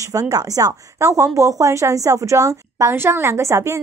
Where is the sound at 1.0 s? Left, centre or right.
Right.